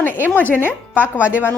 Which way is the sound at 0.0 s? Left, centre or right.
Left.